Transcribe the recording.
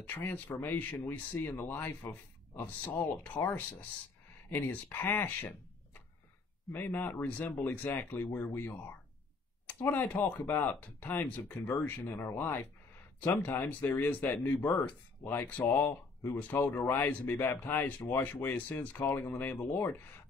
The transformation we see in the life of Saul of Tarsus and his passion may not resemble exactly where we are. When I talk about times of conversion in our life, sometimes there is that new birth, like Saul, who was told to rise and be baptized and wash away his sins, calling on the name of the Lord.